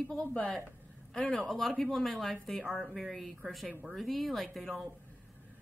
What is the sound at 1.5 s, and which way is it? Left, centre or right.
Speech, centre.